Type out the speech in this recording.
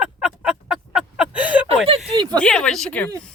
Ой, девочки,